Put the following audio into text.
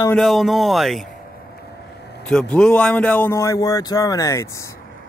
Island, Illinois. To Blue Island, Illinois, where it terminates.